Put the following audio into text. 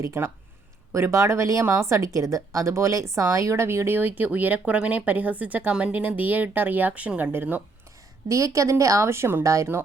ഇരിക്കണം. ഒരുപാട് വലിയ മാസ് അടിക്കരുത്. അതുപോലെ സായിയുടെ വീഡിയോയ്ക്ക് ഉയരക്കുറവിനെ പരിഹസിച്ച കമന്റിന് ദിയ ഇട്ട റിയാക്ഷൻ കണ്ടിരുന്നു. ദിയയ്ക്കതിന്റെ ആവശ്യമുണ്ടായിരുന്നോ?